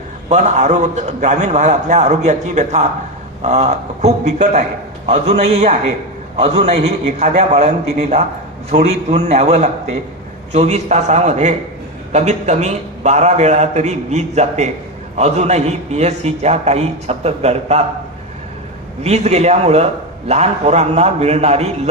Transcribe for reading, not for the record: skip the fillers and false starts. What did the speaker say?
पण ग्रामीण भागातल्या आरोग्याची व्यथा खूप बिकट आहे, अजूनही आहे. अजूनही एखाद्या बाळंतिणीला झोळीतून न्यावं लागते. 24 तासामध्ये कमीत कमी 12 वेळा तरी वीज जाते. अजूनही PHCच्या काही छत गळतात. वीज गेल्यामुळं लहान पोरांना मिळणारी.